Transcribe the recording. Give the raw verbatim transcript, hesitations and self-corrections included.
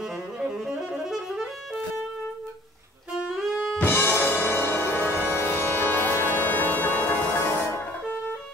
(no speech)